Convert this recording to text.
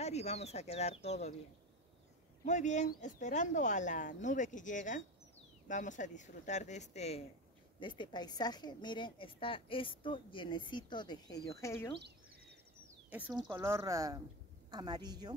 Y vamos a quedar todo bien. Muy bien, esperando a la nube que llega, vamos a disfrutar de este paisaje. Miren, está esto llenecito de jeyo jeyo. Es un color amarillo.